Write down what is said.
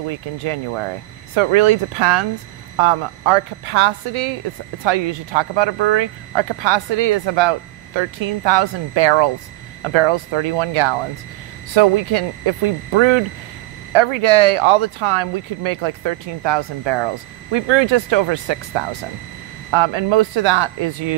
Week in January. So it really depends. Our capacity, it's how you usually talk about a brewery. Our capacity is about 13,000 barrels. A barrel's 31 gallons. So we can, if we brewed every day, all the time, we could make like 13,000 barrels. We brew just over 6,000. And most of that is used.